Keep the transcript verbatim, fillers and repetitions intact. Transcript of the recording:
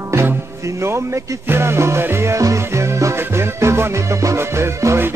Si no me quisiera no andarías diciendo que sientes bonito cuando te estoy.